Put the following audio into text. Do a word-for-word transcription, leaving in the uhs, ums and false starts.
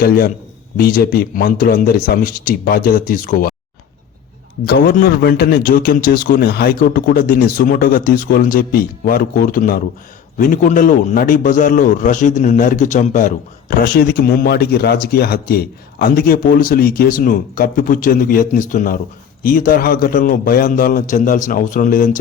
Kalyan, BJP మంత్రులందరి సమిష్టి బాధ్యత తీసుకోవాలి. గవర్నర్ వెంటనే జోక్యం చేసుకుని హైకోర్టు కూడా దీన్ని సుమోటోగా తీసుకోవాలని చెప్పి వారు కోరుతున్నారు. వినుకొండలో నడి బజార్లో రషీద్ను నరికి చంపారు. రషీద్కి ముమ్మాటికి రాజకీయ హత్యే. అందుకే పోలీసులు ఈ కేసును కప్పిపుచ్చేందుకు యత్నిస్తున్నారు. ఈ తరహా ఘటనలో భయాందోళన చెందాల్సిన అవసరం లేదని.